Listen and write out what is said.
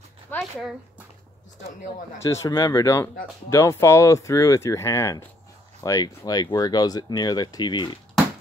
My turn. Just don't kneel on that. Just remember, don't follow through with your hand, like where it goes near the TV.